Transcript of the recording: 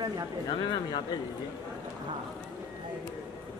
Ma'am यहाँ पे। Ma'am यहाँ पे दीजिए। हाँ।